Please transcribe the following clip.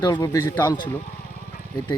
অল্প বেশি টান ছিল, এটাই।